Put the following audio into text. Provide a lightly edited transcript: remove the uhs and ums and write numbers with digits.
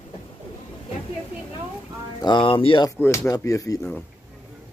You pay feet now? Or? Yeah, of course, mi a pay fi it now.